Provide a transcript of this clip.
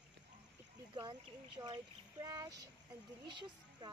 It began to enjoy the fresh and delicious.